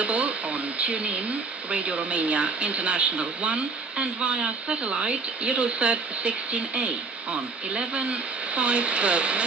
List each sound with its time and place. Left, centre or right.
0.0 s speech: right